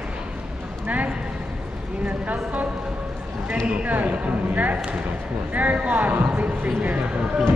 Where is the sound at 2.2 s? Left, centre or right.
Right.